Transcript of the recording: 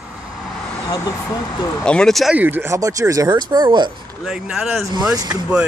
How the fuck though? I'm going to tell you. How about yours? It hurts, bro, or what? Like, not as much, but.